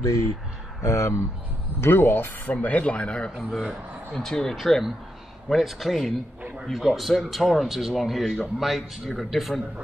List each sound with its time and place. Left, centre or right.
0.8 s speech: left
1.8 s speech: left
2.5 s speech: left
4.1 s speech: centre